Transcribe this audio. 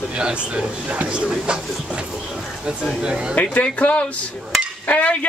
Yeah, I stay. That's the thing. Ain't that close. Hey, there you go.